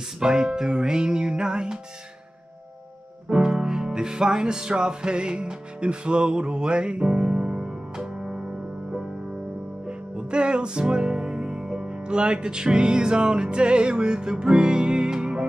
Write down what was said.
Despite the rain unite, they find a straw hay and float away. Well, they'll sway like the trees on a day with a breeze.